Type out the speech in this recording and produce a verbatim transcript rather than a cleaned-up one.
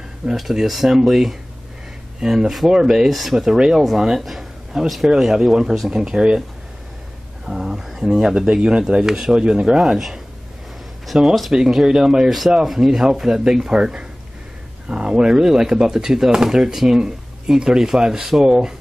Rest of the assembly and the floor base with the rails on it. That was fairly heavy. One person can carry it. Uh, and then you have the big unit that I just showed you in the garage. So most of it you can carry down by yourself. You need help for that big part. Uh, what I really like about the two thousand thirteen E thirty-five Soul